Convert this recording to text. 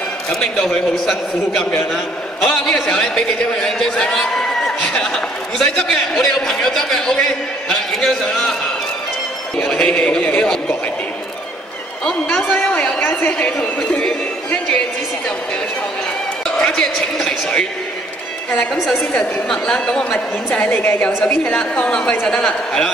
咁令到佢好辛苦咁樣啦。好啦，呢個時候咧，俾記者朋友影張相啦。係啊，唔使執嘅，我哋有朋友執嘅，OK，係啦，影張相啦。和氣氣咁嘅感覺係點？我唔擔心，因為有家姐喺度，佢會聽住嘅指示就唔會有錯㗎啦。家姐請提水。係啦，咁首先就點墨啦，咁個物件就喺你嘅右手邊，係啦，放落去就得啦。係啦。